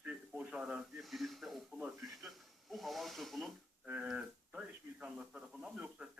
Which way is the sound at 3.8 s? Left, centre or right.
Centre.